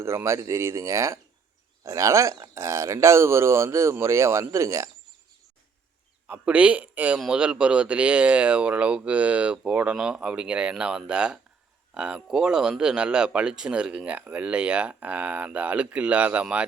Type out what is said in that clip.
இருக்கிற மாதிரி தெரியுதுங்க. அதனால் ரெண்டாவது பருவம் வந்து முறையாக வந்துருங்க. அப்படி முதல் பருவத்திலேயே ஓரளவுக்கு போடணும் அப்படிங்கிற எண்ணம் வந்தால் கோலம் வந்து நல்லா பளிச்சுன்னு இருக்குங்க, வெள்ளையாக, அந்த அழுக்கு இல்லாத மாதிரி.